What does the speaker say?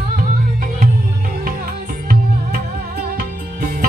Hati.